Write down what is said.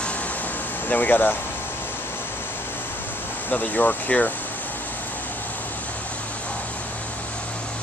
And then we got another York here.